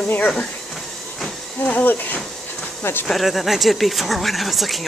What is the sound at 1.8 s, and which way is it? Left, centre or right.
Speech, left.